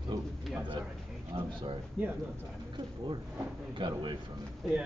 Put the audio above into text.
Oh, my bad. Yeah, it's all right. I'm sorry. Yeah, no, it's all right. Good lord. Got away from it. Yeah.